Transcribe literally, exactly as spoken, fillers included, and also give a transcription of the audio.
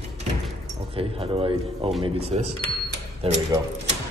Okay, how do I, oh, maybe it's this. There we go.